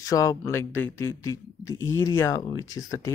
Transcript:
Shop, like the area which is the